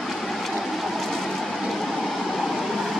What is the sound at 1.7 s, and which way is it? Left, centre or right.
Vehicle, centre.